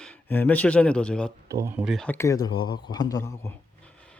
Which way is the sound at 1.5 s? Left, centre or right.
Centre.